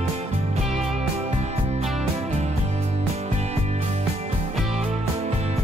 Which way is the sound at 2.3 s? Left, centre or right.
Right.